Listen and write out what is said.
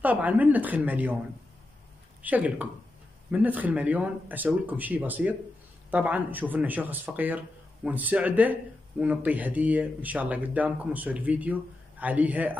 طبعا من ندخل مليون شقلكم، من ندخل مليون أسوي لكم شيء بسيط. طبعا نشوف لنا شخص فقير ونسعده ونعطيه هديه ان شاء الله قدامكم، ونسوي الفيديو عليها.